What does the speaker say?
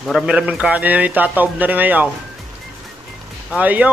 Marami-raming kanin na itataob na rin ayaw. Ayaw.